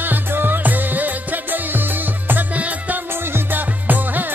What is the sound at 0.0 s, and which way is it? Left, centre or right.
Music, right.